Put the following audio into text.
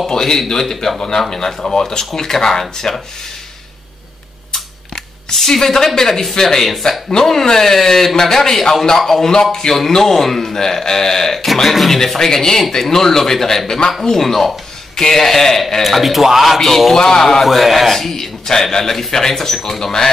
E dovete perdonarmi un'altra volta, Skullcruncher, si vedrebbe la differenza, non magari a un occhio non che magari non gliene frega niente, non lo vedrebbe, ma uno che è abituato, comunque, sì, cioè la differenza secondo me.